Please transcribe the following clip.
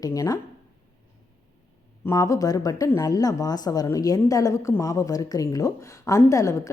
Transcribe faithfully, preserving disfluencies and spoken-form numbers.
மாவு வறுபட்டு நல்லா வாசம் வரணும். எந்த அளவுக்கு மாவை வறுக்கிறீங்களோ அந்த அளவுக்கு.